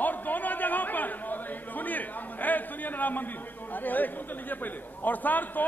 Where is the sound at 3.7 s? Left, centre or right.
Left.